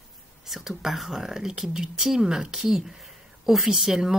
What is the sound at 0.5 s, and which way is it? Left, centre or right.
Speech, centre.